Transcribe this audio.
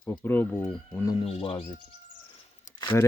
Попробував, воно не влазить.